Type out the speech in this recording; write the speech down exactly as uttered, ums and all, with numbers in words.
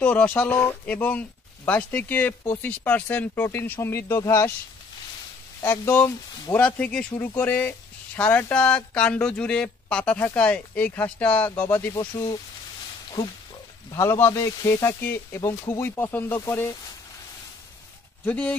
রসালো এবং বাইশ থেকে পঁচিশ পার্সেন্ট প্রোটিন সমৃদ্ধ ঘাস। একদম গোড়া থেকে শুরু করে সারাটা কাণ্ড জুড়ে পাতা থাকায় এই ঘাসটা গবাদি পশু খুব ভালোভাবে খেয়ে থাকে এবং খুবই পছন্দ করে। যদি এই